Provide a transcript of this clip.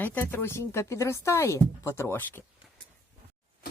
Знаєте, тросінька підростає потрошки.